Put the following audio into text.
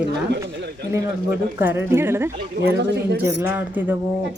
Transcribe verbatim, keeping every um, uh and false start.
ಇಲ್ಲ. ಇಲ್ಲಿ ನೋಡ್ಬೋದು, ಕರಡಿ ಎರಡು ಏನ್ ಜಗಳ ಆಡ್ತಿದಾವೋ.